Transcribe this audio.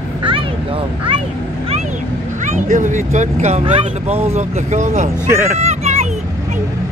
No. Here the wee twin cam revving the balls up the corner. Yeah.